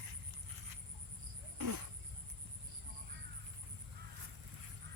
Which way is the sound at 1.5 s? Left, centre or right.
Right.